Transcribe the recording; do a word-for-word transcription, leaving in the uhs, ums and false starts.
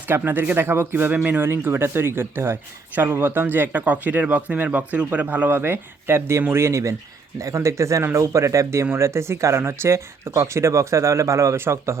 আজকে আপনাদেরকে দেখাবো কিভাবে ম্যানুয়াল ইনকিউবেটর তৈরি করতে হয়। সর্বপ্রথম যে একটা ককশিটের বক্স নেবেন, বক্সের উপরে ভালোভাবে ট্যাপ দিয়ে মুড়িয়ে নেবেন। এখন দেখতেছেন আমরা উপরে ট্যাপ দিয়ে মুড়াতেছি, কারণ হচ্ছে ককশিটের বক্সটা তাহলে ভালোভাবে শক্ত হয়।